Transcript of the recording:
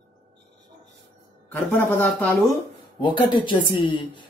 కర్బన పదార్థాలు ఒకటి వచ్చేసి